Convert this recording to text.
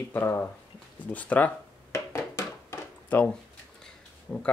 Para ilustrar. Então, um